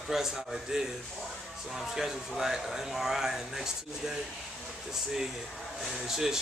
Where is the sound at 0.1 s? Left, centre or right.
Centre.